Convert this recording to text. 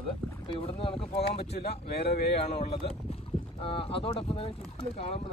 അപ്പൊ ഇവിടുന്ന് നമുക്ക് പോകാൻ പറ്റില്ല, വേറെ വേ ആണ് ഉള്ളത്. അതോടൊപ്പം തന്നെ ചുറ്റിലും കാണുമ്പോൾ.